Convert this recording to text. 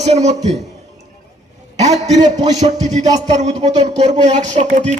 মাসের মধ্যে একদিনে 65টি রাস্তার উদ্বোধন করব, 100 কোটি।